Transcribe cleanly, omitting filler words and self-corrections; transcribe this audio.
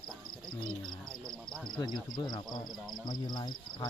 นี่นะ เพื่อนๆยูทูบเบอร์เราก็มายืนไลฟ์ภาย